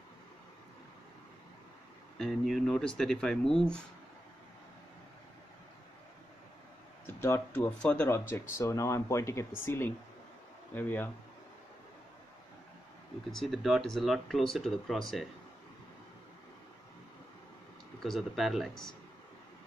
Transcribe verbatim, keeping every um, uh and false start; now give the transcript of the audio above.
And you notice that if I move the dot to a further object, so now I'm pointing at the ceiling, there we are, you can see the dot is a lot closer to the crosshair because of the parallax.